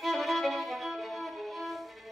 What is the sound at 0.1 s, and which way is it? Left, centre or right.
Violin, centre.